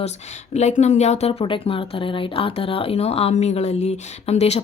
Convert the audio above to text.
Like ನಮ್ಗೆ ಯಾವ ಥರ ಪ್ರೊಟೆಕ್ಟ್ ಮಾಡ್ತಾರೆ, ರೈಟ್? ಆ ಥರ ಆರ್ಮಿಗಳಲ್ಲಿ ನಮ್ಮ ದೇಶ.